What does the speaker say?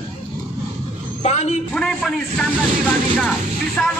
पानी कुनै पनि साम्राज्यवादीका विषालु।